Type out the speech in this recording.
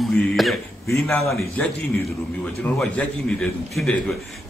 တွေရဲ့ဘေးနားကနေရက်ကြည့်နေသလိုမျိုးပဲကျွန်တော်တို့ကရက်ကြည့်နေတဲ့သူဖြစ်တဲ့အတွက်။